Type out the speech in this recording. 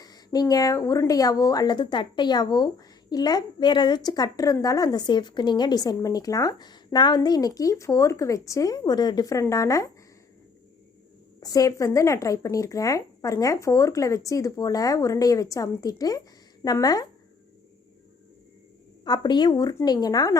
நீங்கள் உருண்டையாவோ அல்லது தட்டையாவோ இல்லை வேறு ஏதாச்சும் கட்டு இருந்தாலும் அந்த ஷேஃப்க்கு நீங்கள் டிசைன் பண்ணிக்கலாம். நான் வந்து இன்றைக்கி ஃபோர்க்கு வச்சு ஒரு டிஃப்ரெண்ட்டான ஷேப் வந்து நான் ட்ரை பண்ணியிருக்கிறேன். பாருங்கள், ஃபோர்க்கில் வச்சு இது போல் உருண்டையை வச்சு அமுத்திட்டு நம்ம அப்படியே உருட்டினீங்கன்னா.